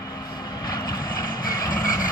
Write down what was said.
(no speech)